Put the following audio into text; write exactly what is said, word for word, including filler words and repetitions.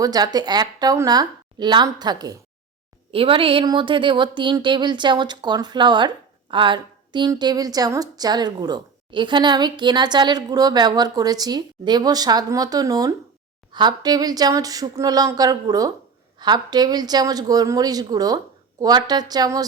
যাতে একটাও না লাম্প থাকে। এবারে এর মধ্যে দেব তিন টেবিল চামচ কর্নফ্লাওয়ার আর তিন টেবিল চামচ চালের গুঁড়ো। এখানে আমি কেনা চালের গুঁড়ো ব্যবহার করেছি। দেব স্বাদ মতো নুন, হাফ টেবিল চামচ শুকনো লঙ্কার গুঁড়ো, হাফ টেবিল চামচ গোলমরিচ গুঁড়ো, কোয়ার্টার চামচ।